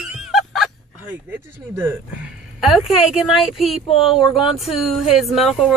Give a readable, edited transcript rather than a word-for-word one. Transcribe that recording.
Like, they just need to. Okay, good night, people. We're going to his medical.